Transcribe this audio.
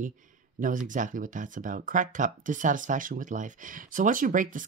Knows exactly what that's about. Cracked cup, dissatisfaction with life. So once you break this